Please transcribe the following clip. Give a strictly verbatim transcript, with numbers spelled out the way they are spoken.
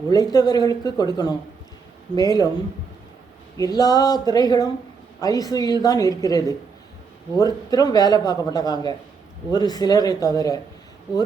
உழைத்தவர்களுக்கு கொடுக்கணும். மேலும் எல்லா துறைகளும் ஐசியூவில் தான் இருக்கிறது. ஒருத்தரும் வேலை பார்க்க மாட்டேங்காங்க, ஒரு சிலரை தவிர. ஒரு.